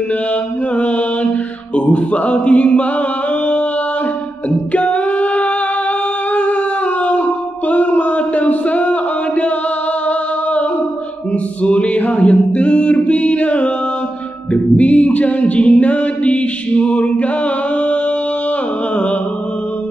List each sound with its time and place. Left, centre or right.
0.7 s mantra: left
1.8 s a sound: left
4.5 s singing: left
10.0 s a sound: left
11.6 s singing: left
14.5 s a capella: left